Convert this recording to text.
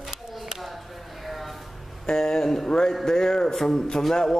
And right there, from that wall.